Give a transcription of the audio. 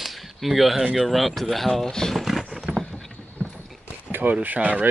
I'm gonna go ahead and go run up to the house. Coda's trying to race.